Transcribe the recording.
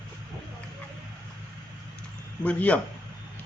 มื้อเที่ยง